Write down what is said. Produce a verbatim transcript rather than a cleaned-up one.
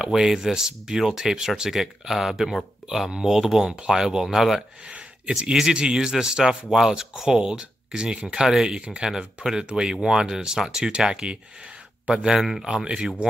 Way this butyl tape starts to get uh, a bit more uh, moldable and pliable. Now that it's easy to use this stuff while it's cold, because then you can cut it, you can kind of put it the way you want, and it's not too tacky. But then um, if you